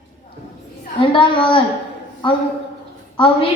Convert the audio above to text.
என்றான் மகன். அவ்வீ.